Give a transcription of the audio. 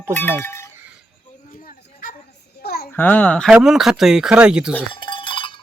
नाही. हा, हाय म्हणून खातंय, खरं आहे की तुझं.